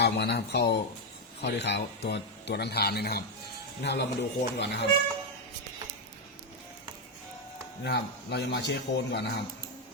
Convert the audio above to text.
มานะครับ เข้าที่ขาตัวต้านทานนี่นะครับ เรามาดูโคนก่อนนะครับ นะครับ เราจะมาเช็คโคนก่อนนะครับ